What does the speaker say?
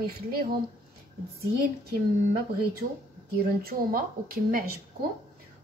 يخليهم. تزيين كما بغيتو ديروا نتوما وكما عجبكم.